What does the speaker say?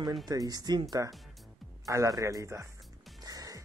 Distinta a la realidad.